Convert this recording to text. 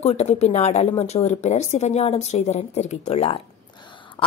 கூட்டமைப்பின் நாடாளுமன்ற உறுப்பினர் சிவஞானம் ஸ்ரீதரன் தெரிவித்துள்ளார்.